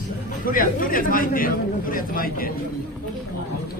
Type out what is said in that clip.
取るやつ巻いて、取るやつ巻いて。